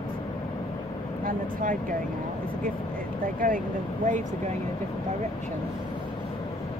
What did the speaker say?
And the tide going out. It's a the waves are going in a different direction.